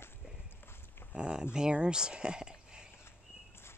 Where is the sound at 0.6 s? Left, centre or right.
Left.